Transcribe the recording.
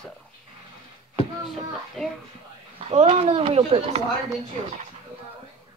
So, set that there. Go on to the real purpose. Water, didn't you?